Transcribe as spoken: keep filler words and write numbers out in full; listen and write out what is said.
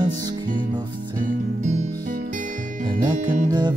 Scheme of things, and I can never.